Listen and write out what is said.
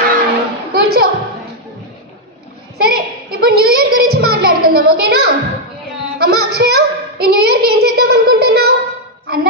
కూర్చో. సరే, ఇప్పుడు న్యూ ఇయర్ గురించి మాట్లాడుకుందాం, ఓకేనా? అమ్మ అక్షయ, ఈ న్యూ ఇయర్కి ఏం చేద్దాం అనుకుంటున్నావు? అన్న.